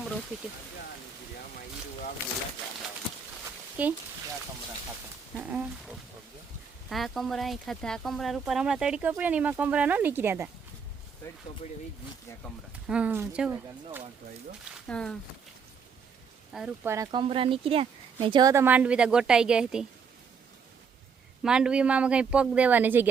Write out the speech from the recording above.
કમરો ફીટ્યો કે. હા, કમરા અહીં ખાધા. આ કમરા ઉપર હમણાં તડકો પડ્યો ને એમાં કમરા ન નીકળ્યા હતા. હા, જો. હા, આ રૂપાના કમરા નીકળ્યા ને જો તો માંડવી તો ગોટાઈ ગઈ હતી. માંડવીમાં આમાં કઈ પગ દેવાની જગ્યા.